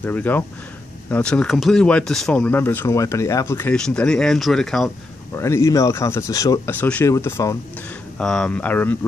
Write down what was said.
There we go. Now it's going to completely wipe this phone. Remember, it's going to wipe any applications, any Android account, or any email account that's associated with the phone. I